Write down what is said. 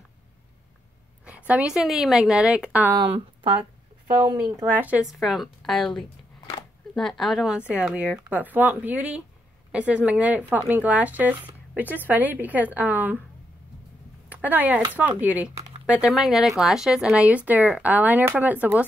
So I'm using the magnetic foaming lashes from I don't want to say Eylure, but Flaunt Beauty. It says magnetic foaming lashes, which is funny because, oh no, yeah, it's Flaunt Beauty. But they're magnetic lashes, and I used their eyeliner from it, so we'll